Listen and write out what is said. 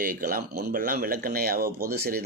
உபயோகிக்கலாம். முன்பெல்லாம் விளக்கெண்ணெய் அவ்வப்போது சிறிது.